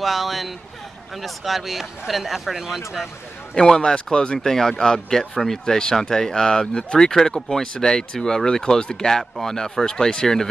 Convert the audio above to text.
Well, and I'm just glad we put in the effort and won today. And one last closing thing I'll get from you today, Shawnte. The three critical points today to really close the gap on first place here in